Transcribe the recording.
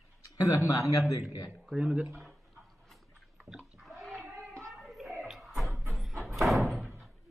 महंगा देख के। कहियो।